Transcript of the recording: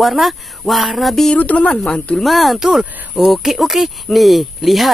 Warna biru teman-teman, mantul mantul. Oke, oke. Nih, lihat.